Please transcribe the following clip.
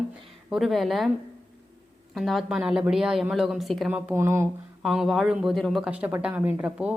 ஒருவேளை அந்த ஆத்மா நல்லபடியாக யமலோகம் சீக்கிரமாக போகணும், அவங்க வாழும்போது ரொம்ப கஷ்டப்பட்டாங்க அப்படின்றப்போ